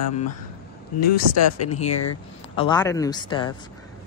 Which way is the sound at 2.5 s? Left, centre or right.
Centre.